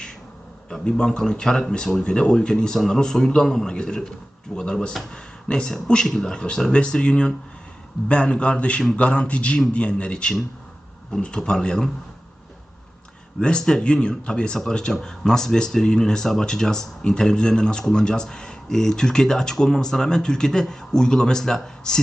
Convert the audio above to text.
Ya bir bankanın kar etmesi o ülkede, o ülkenin insanların soyulduğu anlamına gelir. Bu kadar basit. Neyse, bu şekilde arkadaşlar Western Union, ben kardeşim garanticiyim diyenler için bunu toparlayalım. Western Union, tabi hesaplar açacağım. Nasıl Western Union hesabı açacağız? İnternet üzerinden nasıl kullanacağız? Türkiye'de açık olmamasına rağmen Türkiye'de uygula mesela siz.